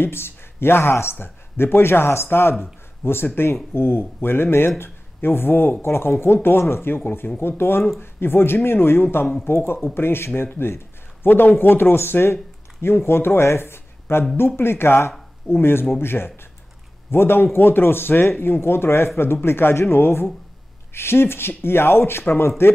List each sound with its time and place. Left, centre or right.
0.0 s speech: left